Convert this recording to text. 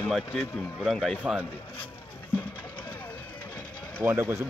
Matepi mvura ngaifambe. Kuwanda.